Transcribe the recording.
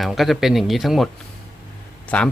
มันก็จะเป็นอย่างนี้ทั้งหมด 3